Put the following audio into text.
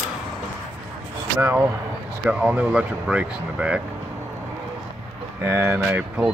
So now it's got all new electric brakes in the back, and I pulled